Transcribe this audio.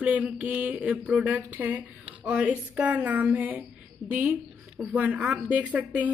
की प्रोडक्ट है और इसका नाम है दी वन। आप देख सकते हैं।